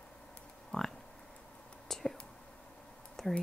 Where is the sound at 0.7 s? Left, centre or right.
Centre.